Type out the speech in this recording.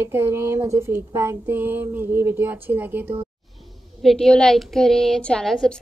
करें, मुझे फीडबैक दें, मेरी वीडियो अच्छी लगे तो वीडियो लाइक करें, चैनल सब्सक्राइब।